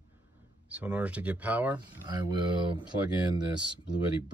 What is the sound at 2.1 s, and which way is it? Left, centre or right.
Speech, centre.